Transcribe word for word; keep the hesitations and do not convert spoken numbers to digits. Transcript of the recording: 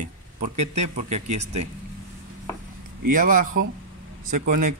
¿Por qué T? Porque aquí es T. Y abajo se conecta.